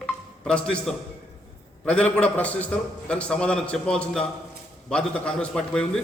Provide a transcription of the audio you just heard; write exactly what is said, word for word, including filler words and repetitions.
ప్రశ్నిస్తారు, ప్రజలు కూడా ప్రశ్నిస్తారు. దానికి సమాధానం చెప్పవలసిన బాధ్యత కాంగ్రెస్ పార్టీపై ఉంది.